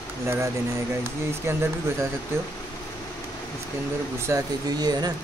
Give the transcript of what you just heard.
लगा देना है गाइस। ये इसके अंदर भी घुसा सकते हो, इसके अंदर घुसा के जो ये है ना।